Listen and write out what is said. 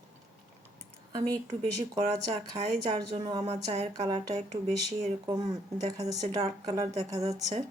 আমি একটু বেশি কড়া চা খাই, যার জন্য আমার চায়ের কালারটা একটু বেশি এরকম দেখা যাচ্ছে, ডার্ক কালার দেখা যাচ্ছে।